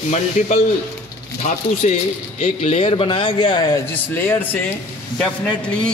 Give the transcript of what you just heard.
Multiple धातु से एक लेयर बनाया गया है, जिस लेयर से डेफिनेटली।